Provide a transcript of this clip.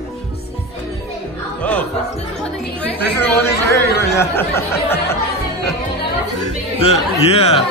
Oh, this is what he's wearing right now. Yeah.